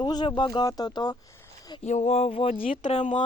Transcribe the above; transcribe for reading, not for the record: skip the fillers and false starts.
Дуже багато, то його в воді тримають.